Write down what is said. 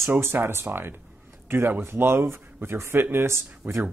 So satisfied. Do that with love, with your fitness, with your